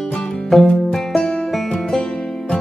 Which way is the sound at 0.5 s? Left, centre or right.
Centre.